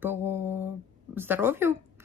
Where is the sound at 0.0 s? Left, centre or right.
Centre.